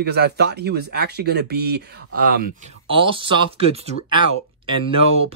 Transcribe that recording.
Because I thought he was actually going to be all Softgoods throughout and no